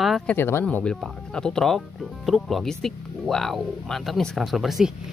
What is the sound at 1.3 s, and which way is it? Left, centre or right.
Speech, centre.